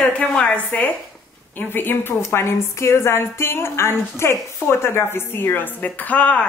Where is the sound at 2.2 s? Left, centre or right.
Left.